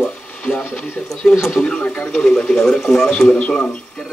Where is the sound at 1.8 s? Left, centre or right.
Left.